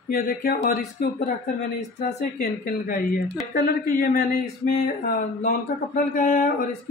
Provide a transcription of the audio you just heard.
ये देखें, और इसके ऊपर रखकर मैंने इस तरह से can can लगाई है। कलर की ये मैंने इसमें लॉन का कपड़ा लगाया है और इसके।